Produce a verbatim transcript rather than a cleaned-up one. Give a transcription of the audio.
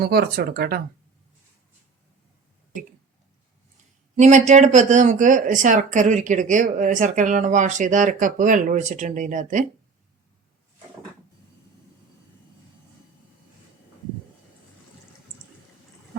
കുറച്ച് കൊടുക്കാം കേട്ടോ. ഇനി മറ്റേ അടുപ്പത്ത് നമുക്ക് ശർക്കര ഉരുക്കിയെടുക്കുക. ശർക്കര നല്ലോണം വാഷ് ചെയ്ത് അരക്കപ്പ് വെള്ളം ഒഴിച്ചിട്ടുണ്ട് ഇതിനകത്ത്.